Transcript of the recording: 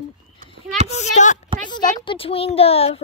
Can I go again? Stuck between the.